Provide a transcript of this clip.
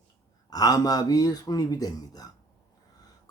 암합이 성립이 됩니다.